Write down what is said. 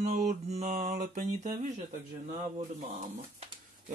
Na lepení té věže, takže návod mám.